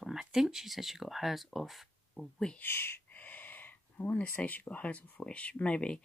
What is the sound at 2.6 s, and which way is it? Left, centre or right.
Speech, left.